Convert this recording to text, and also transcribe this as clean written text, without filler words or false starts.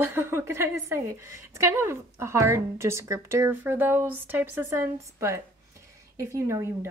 What can I say? It's kind of a hard descriptor for those types of scents, but if you know, you know.